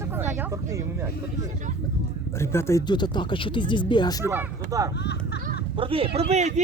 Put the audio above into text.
Торкни йому м'яч, торкни. Ребята, идет атака, что ты здесь бегаешь? З ударом. Пробий, пробий,.